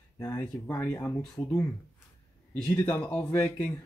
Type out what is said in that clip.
Ja, weet je, waar die aan moet voldoen. Je ziet het aan de afwerking.